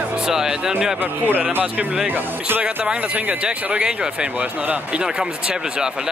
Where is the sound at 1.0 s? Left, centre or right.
Right.